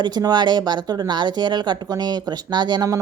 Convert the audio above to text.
పరిచినవాడే భరతుడు నారచీరలు కట్టుకుని కృష్ణాజనమును.